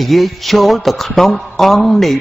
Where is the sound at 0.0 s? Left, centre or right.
Centre.